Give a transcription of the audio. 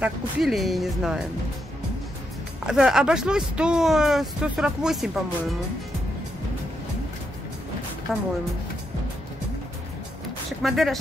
Так купили и не знаем. Обошлось 100, 148, по-моему. По-моему. Шекмадера.